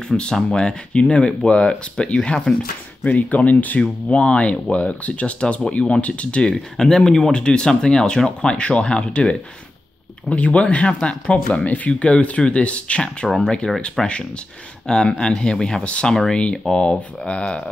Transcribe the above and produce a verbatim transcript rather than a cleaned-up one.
From somewhere, you know it works, but you haven't really gone into why it works. It just does what you want it to do. And then when you want to do something else, you're not quite sure how to do it. Well, you won't have that problem if you go through this chapter on regular expressions. Um, and here we have a summary of uh,